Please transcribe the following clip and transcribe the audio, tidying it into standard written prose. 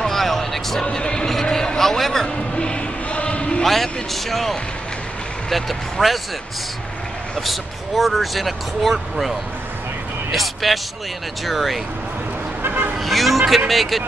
Trial and accepted a plea deal. However, I have been shown that the presence of supporters in a courtroom, especially in a jury, you can make a